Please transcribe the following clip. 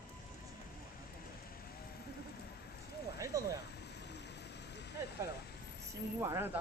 星期五晚上到洛阳，你太快了吧！星期五晚上。